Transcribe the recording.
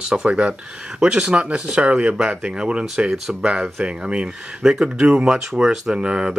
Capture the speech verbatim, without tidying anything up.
Stuff like that, which is not necessarily a bad thing. I wouldn't say it's a bad thing. I mean, they could do much worse than uh,